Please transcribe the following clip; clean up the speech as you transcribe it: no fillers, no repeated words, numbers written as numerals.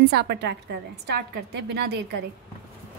आप अट्रैक्ट कर रहे हैं। स्टार्ट करते हैं बिना देर करे।